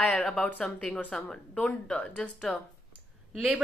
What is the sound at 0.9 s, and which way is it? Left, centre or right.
Speech, left.